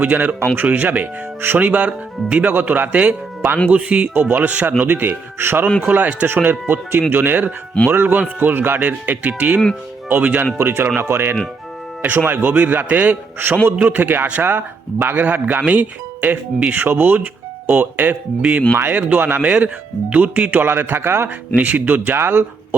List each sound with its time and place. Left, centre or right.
0.0 s speech: right
2.5 s speech: right
5.8 s speech: right
6.2 s speech: right
10.6 s speech: right
16.7 s speech: right
19.4 s speech: centre; by 21.2 s right
21.5 s speech: right